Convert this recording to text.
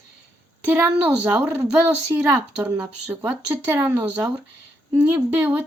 Tyranozaur, Velociraptor na przykład, czy Tyranozaur nie były.